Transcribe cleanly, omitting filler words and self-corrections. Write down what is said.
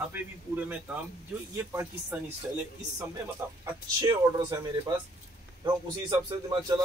पे भी पूरे में काम, जो ये पाकिस्तानी स्टाइल है, इस समय मतलब अच्छे ऑर्डर्स है मेरे पास, तो उसी हिसाब से दिमाग चला।